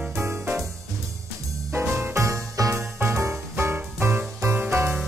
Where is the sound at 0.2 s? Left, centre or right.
Right.